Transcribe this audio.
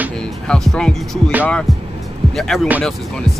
and how strong you truly are, everyone else is going to see.